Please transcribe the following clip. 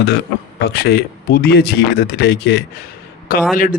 പക്ഷേ പുതിയ ജീവിതത്തിലേക്ക് കാലെടുത്ത്.